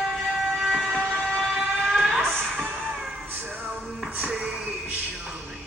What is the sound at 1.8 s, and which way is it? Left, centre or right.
Music, centre.